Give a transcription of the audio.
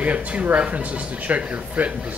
You have two references to check your fit and position.